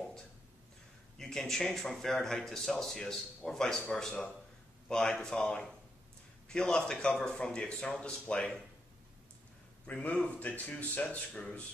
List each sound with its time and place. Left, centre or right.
1.1 s speech: centre
9.8 s speech: left